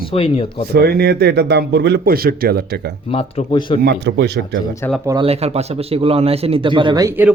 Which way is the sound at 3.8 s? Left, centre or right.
Right.